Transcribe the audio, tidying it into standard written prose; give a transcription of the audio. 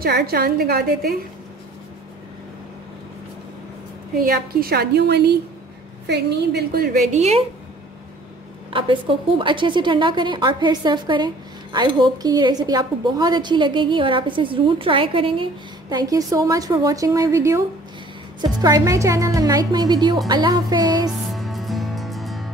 चार चांद लगा देते हैं। फिर ये आपकी शादियों वाली फिरनी बिल्कुल रेडी है। आप इसको खूब अच्छे से ठंडा करें और फिर सर्व करें। I hope कि ये रेसिपी आपको बहुत अच्छी लगेगी और आप इसे ज़रूर ट्राई करेंगे। Thank you so much for watching my video. Subscribe my channel and like my video. अल्लाह हाफ़िज़।